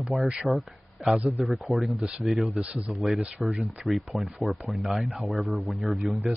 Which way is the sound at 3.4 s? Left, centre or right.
Centre.